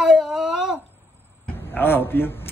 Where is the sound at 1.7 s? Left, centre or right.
Left.